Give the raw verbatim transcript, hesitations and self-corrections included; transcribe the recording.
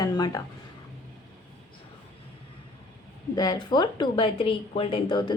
అనమాట. Therefore two by three equal ఎంత అవుతుంది?